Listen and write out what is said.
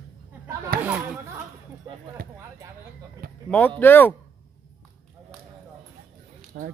Một điều.